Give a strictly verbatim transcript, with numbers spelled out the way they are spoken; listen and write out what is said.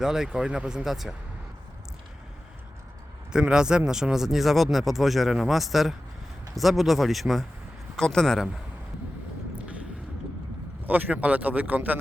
Dalej kolejna prezentacja. Tym razem nasze niezawodne podwozie Renault Master zabudowaliśmy kontenerem. Ośmiopaletowy kontener.